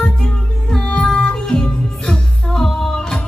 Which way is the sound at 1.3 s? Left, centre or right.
Centre.